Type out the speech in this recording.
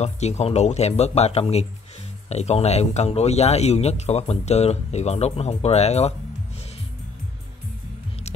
Chuyển khoản đủ thì em bớt 300.000. Thì con này em cân đối giá yêu nhất cho bác mình chơi rồi. Thì vàng đúc nó không có rẻ các bác.